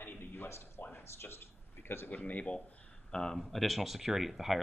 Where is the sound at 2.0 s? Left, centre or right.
Left.